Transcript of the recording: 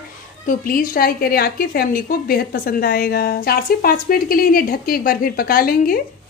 तो please try करें, आपकी फैमिली को बेहद पसंद आएगा। 4 से 5 मिनट के लिए इन्हें ढक के एक बार फिर पका लेंगे।